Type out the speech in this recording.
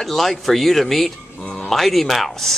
I'd like for you to meet Mighty Mouse.